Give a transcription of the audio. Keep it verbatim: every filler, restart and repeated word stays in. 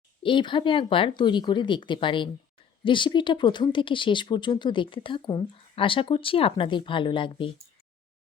এইভাবে একবার তৈরি করে দেখতে পারেন। রেসিপিটা প্রথম থেকে শেষ পর্যন্ত দেখতে থাকুন, আশা করছি আপনাদের ভালো লাগবে।